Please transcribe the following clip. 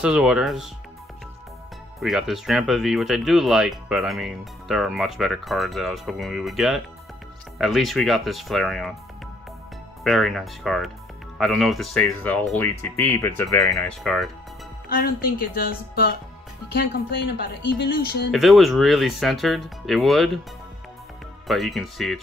Orders. We got this Drampa V, which I do like, but I mean, there are much better cards that I was hoping we would get. At least we got this Flareon. Very nice card. I don't know if this saves the whole ETB, but it's a very nice card. I don't think it does, but you can't complain about an evolution. If it was really centered, it would. But you can see it's